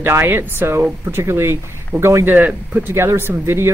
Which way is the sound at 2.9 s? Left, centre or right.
Right.